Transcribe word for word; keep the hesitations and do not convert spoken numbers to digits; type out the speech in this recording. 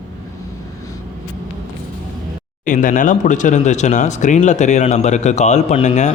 இந்த நிலம் பிடிச்சிருந்துச்சுன்னா ஸ்க்ரீனில் தெரிகிற நம்பருக்கு கால் பண்ணுங்கள்.